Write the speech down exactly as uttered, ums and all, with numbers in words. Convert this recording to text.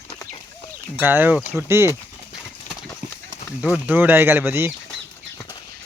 ગાયો છૂટી, દૂધ દૂધ આવી ગયેલી બધી.